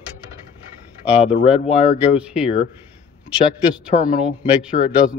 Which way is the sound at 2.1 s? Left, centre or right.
Centre.